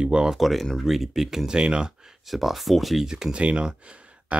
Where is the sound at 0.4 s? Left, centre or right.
Centre.